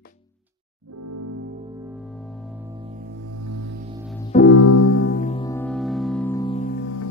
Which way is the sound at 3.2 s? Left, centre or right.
Right.